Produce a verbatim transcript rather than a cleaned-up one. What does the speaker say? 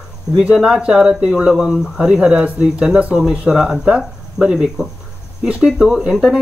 ದ್ವಿಜನಾಚಾರತೆಯುಳ್ಳವಂ ಹರಿಹರ ಶ್ರೀ ಚನ್ನಸೋಮೇಶ್ವರ ಅಂತ ಬರಿಬೇಕು. ಇಷ್ಟಿತ್ತು ಎಂಟನೇ.